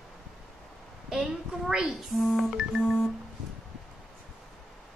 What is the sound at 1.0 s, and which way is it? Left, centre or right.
Speech, centre.